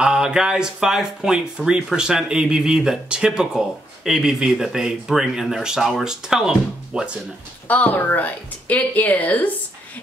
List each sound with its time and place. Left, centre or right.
0.0 s speech: centre
7.6 s speech: left